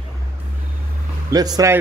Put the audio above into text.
Let's try.